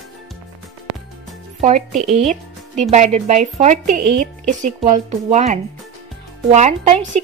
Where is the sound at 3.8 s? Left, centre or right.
Right.